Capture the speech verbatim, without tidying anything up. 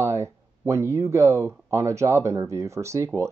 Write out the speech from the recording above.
When you go on a job interview for S Q L,